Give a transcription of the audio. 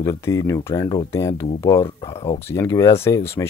कुदरती न्यूट्रिएंट होते हैं धूप और ऑक्सीजन की वजह से उसमें।